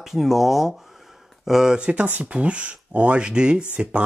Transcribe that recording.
Rapidement, c'est un 6 pouces en HD, c'est pas